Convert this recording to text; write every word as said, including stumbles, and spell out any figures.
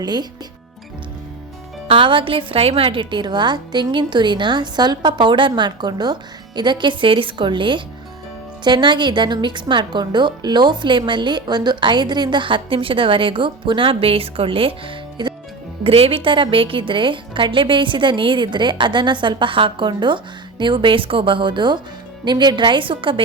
ಆವಾಗಲೇ ಫ್ರೈ ಮಾಡಿಟ್ಟಿರುವ ತೆಂಗಿನ ತುರಿನ ಸ್ವಲ್ಪ ಪೌಡರ್ ಮಾಡಿಕೊಂಡು ಇದಕ್ಕೆ ಸೇರಿಸ್ಕೊಳ್ಳಿ. ಚೆನ್ನಾಗಿ ಇದನ್ನು ಮಿಕ್ಸ್ ಮಾಡಿಕೊಂಡು ಲೋ ಫ್ಲೇಮಲ್ಲಿ ಒಂದು ಐದರಿಂದ ಹತ್ತು ನಿಮಿಷದವರೆಗೂ ಪುನಃ ಬೇಯಿಸ್ಕೊಳ್ಳಿ. ಇದು ಗ್ರೇವಿ ಥರ ಬೇಕಿದ್ದರೆ ಕಡಲೆ ಬೇಯಿಸಿದ ನೀರಿದ್ದರೆ ಅದನ್ನು ಸ್ವಲ್ಪ ಹಾಕ್ಕೊಂಡು ನೀವು ಬೇಯಿಸ್ಕೋಬಹುದು. ನಿಮಗೆ ಡ್ರೈ ಸುಕ್ಕ.